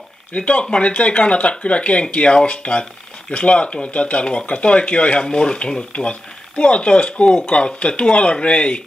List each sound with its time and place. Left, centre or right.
0.3 s speech: left